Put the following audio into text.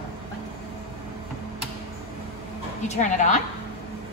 You turn it on.